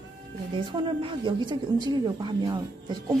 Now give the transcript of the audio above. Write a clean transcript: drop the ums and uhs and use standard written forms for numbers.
내 손을 막 여기저기 움직이려고 하면.